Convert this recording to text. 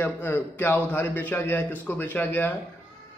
क्या उधारी बेचा गया है, किसको बेचा गया है।